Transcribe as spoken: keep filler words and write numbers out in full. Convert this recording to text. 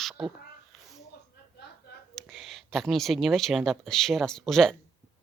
Так, мені сьогодні ввечері треба ще раз уже.